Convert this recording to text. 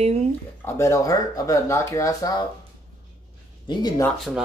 I bet it'll hurt. I bet it'll knock your ass out. You can knock some.